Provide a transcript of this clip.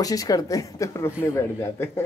कोशिश करते हैं तो रोने बैठ जाते हैं।